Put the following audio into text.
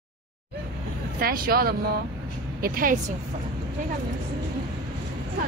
咱学校的猫也太幸福了。